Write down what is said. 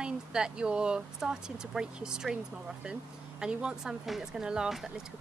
That you're starting to break your strings more often and you want something that's going to last that little